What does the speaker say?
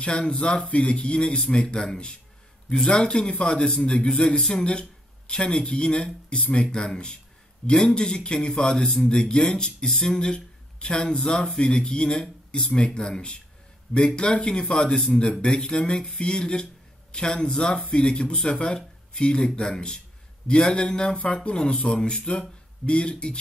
Ken zarf fiil eki yine isme eklenmiş. Güzelken ifadesinde güzel isimdir. Ken eki yine isme eklenmiş. Gencecikken ifadesinde genç isimdir. Ken zarf fiil eki yine isme eklenmiş. Beklerken ifadesinde beklemek fiildir. Ken zarf fiil eki bu sefer fiil eklenmiş. Diğerlerinden farklı olanı sormuştu. 1, 2,